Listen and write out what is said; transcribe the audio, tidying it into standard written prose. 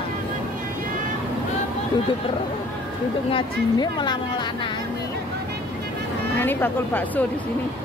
Duduk ngajine malah wong lanange. Nah, ini bakul bakso di sini.